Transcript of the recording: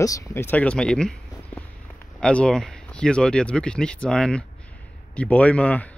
Ich zeige das mal eben. Also hier sollte jetzt wirklich nicht sein. Die Bäume.